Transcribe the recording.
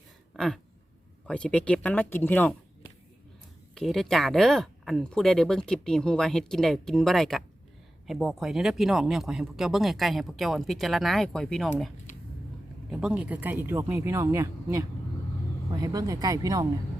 อ่ะ ข่อยสิไปเก็บมันมากินพี่น้อง โอเคเด้อจ้าเด้อ อันผู้ใดได้เบิ่งคลิปนี้ฮู้ว่าเห็ดกินได้กินบ่ได้กะ ให้บอกข่อยแหน่เด้อพี่น้องเนี่ย ข่อยให้พวกเจ้าเบิ่งใกล้ๆ ให้พวกเจ้าอันพิจารณาให้ข่อยพี่น้องเนี่ย เดี๋ยวเบิ่งอีกใกล้ๆ อีกดอกนี่พี่น้องเนี่ย เนี่ย ข่อยให้เบิ่งใกล้ๆ พี่น้องเนี่ย